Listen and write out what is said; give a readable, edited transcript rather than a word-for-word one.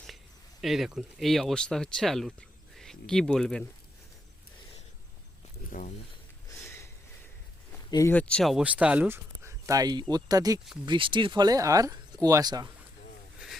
এই দেখুন, এই অবস্থা হচ্ছে আলুর, কি বলবেন? এই হচ্ছে অবস্থা আলুর। তাই অত্যাধিক বৃষ্টির ফলে আর কুয়াশা।